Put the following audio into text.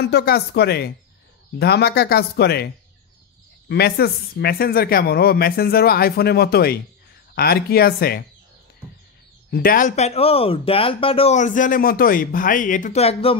কাজ করে, ধামাকা কাজ করে। মেসেঞ্জার কেমন? ও মেসেঞ্জারও আইফোনের মতোই। আর কি আছে? ডায়াল প্যাড, ও ডায়াল প্যাডও অরিজিনালের মতোই। ভাই এটা তো একদম।